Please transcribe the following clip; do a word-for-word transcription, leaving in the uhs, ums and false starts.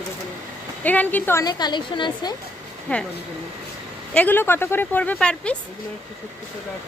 এখানে কিন্তু অনেক কালেকশন আছে। হ্যাঁ, এগুলো কত করে পড়বে পার পিস? এগুলো একশো সত্তর টাকা।